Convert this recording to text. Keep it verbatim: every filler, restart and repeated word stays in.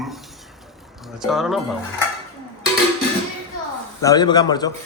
મરચાં ના ભાવ. લાવજે બગા મરચો.